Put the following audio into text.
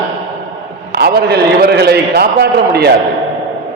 அவர்கள் இவர்களை காப்பாற்ற முடியாது.